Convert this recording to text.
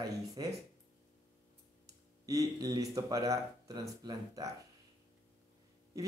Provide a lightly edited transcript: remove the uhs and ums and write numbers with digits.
Raíces y listo para trasplantar. Y